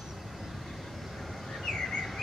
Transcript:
(no speech)